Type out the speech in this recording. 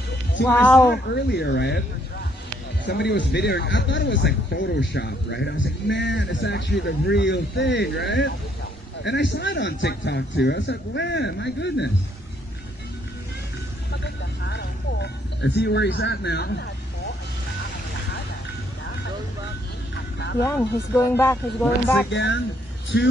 So I saw it earlier, right? Somebody was videoing. I thought it was like Photoshop, right? I was like, man, it's actually the real thing, right? And I saw it on TikTok too. I was like, man, my goodness. Let's see where he's at now. Yan, he's going back, he's going Once back. again, two.